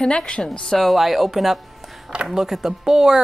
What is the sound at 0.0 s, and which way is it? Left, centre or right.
Speech, centre.